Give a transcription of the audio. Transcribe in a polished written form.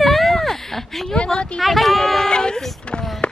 Ayoko. Hi, guys!